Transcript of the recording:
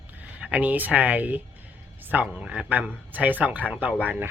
อันนี้ใช้ สองปั๊มใช้2ครั้งต่อวันนะ